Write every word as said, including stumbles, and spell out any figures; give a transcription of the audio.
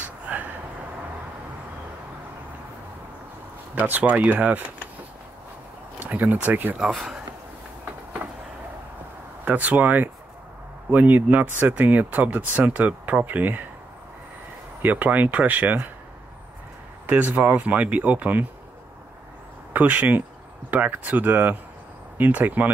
That's why you have, I'm gonna take it off. That's why when you're not setting your top dead center properly, you're applying pressure, this valve might be open, pushing back to the intake manifold.